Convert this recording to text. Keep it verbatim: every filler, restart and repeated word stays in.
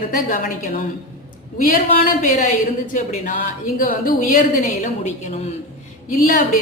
கவனிக்கணும். உயர்வான பேரா இருந்துச்சு அப்படின்னா இங்க வந்து உயர்திணையில முடிக்கணும். இல்ல அப்படின்னா.